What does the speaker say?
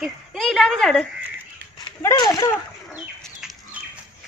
ഇനി ഇല്ലാതെ ചാട്. ഇവിടെ വാ, ഇവിടെ വാ.